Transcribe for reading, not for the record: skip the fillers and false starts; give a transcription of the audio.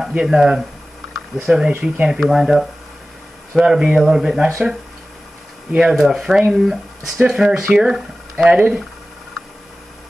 Getting the 7HV canopy lined up, so that'll be a little bit nicer. You have the frame stiffeners here added.